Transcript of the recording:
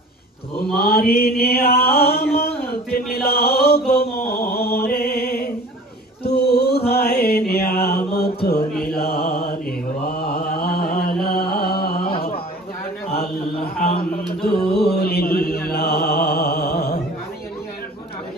तुम्हारी नियामत मिलाओ गो मोरे, तू है नियामत मिलाने वाला। अल्हम्दुलिल्लाह।